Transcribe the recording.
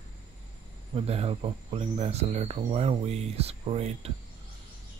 With the help of pulling the accelerator wire, we spray it.